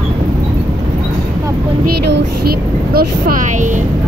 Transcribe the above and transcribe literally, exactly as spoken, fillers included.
ขอบคุณที่ดูคลิปรถไฟ